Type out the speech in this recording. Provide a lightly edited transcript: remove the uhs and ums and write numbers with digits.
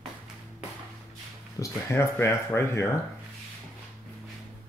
Just a half bath right here.